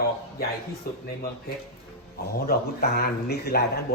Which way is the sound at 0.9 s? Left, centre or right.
Left.